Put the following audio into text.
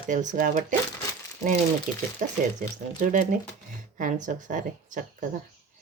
తెలుసు కాబట్టి నేను మీకు ఈ చిట్కా షేర్ చేస్తాను. చూడండి హ్యాండ్స్ ఒకసారి చక్కగా.